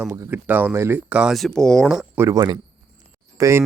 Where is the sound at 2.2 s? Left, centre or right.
Right.